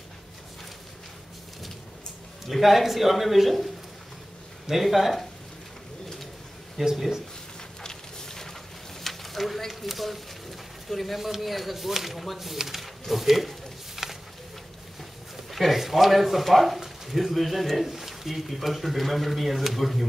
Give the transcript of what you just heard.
लिखा है किसी और ने विजन? नहीं लिखा है? Yes, please. I would like people to remember me as a good human being. Okay. Correct. All else apart, his vision is कि people should remember me as a good human.